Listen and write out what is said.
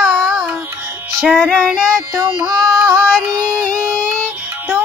शरण तुम्हारी।